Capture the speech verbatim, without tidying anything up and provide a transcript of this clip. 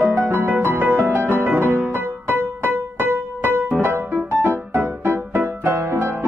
(no speech)